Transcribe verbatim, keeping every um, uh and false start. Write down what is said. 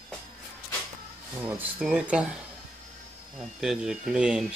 Вот стойка. Опять же клеим.